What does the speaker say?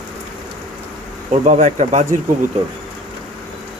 ওর বাবা একটা বাজির কবুতর।